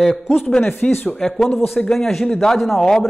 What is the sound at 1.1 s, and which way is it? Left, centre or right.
A man's voice, centre.